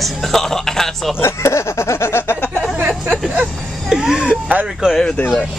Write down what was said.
Oh, asshole. I record everything though.